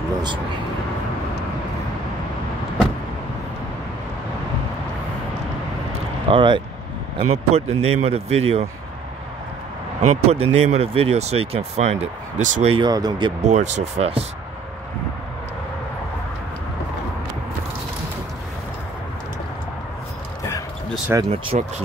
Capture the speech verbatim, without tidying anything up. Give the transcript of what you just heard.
All right, I'm gonna put the name of the video. I'm gonna put the name of the video so you can find it. This way y'all don't get bored so fast. Yeah, I just had my truck.